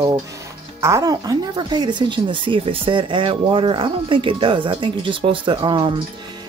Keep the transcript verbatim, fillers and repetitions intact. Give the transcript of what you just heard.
I don't, I never paid attention to see if it said add water. I don't think it does. I think you're just supposed to um.